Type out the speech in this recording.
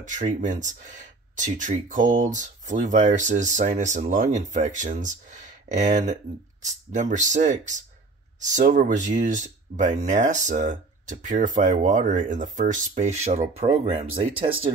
Treatments to treat colds, flu viruses, sinus and lung infections. And number 6, silver was used by NASA to purify water in the first space shuttle programs. They tested